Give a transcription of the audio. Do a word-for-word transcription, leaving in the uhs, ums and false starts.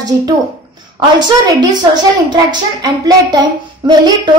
G two. Also, reduced social interaction and playtime may lead to